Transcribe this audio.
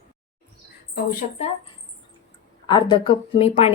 पाहू शकता, अर्धा कप मी पाणी.